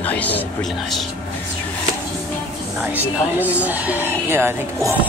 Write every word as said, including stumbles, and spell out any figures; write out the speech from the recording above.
Nice, really nice. Nice, nice. Yeah, I think. Oh.